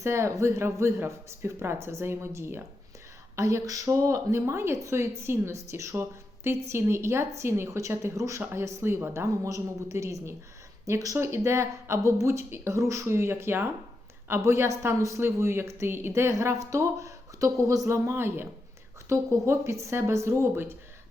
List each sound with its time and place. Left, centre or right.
0.0 s a woman's voice: right